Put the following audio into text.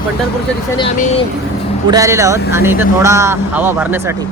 पंढरपूरच्या दिशेने आम्ही पुढे आलेलो आहोत आणि इथे थोडा हवा भरण्यासाठी.